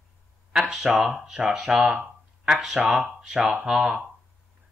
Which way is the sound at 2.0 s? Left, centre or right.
Centre.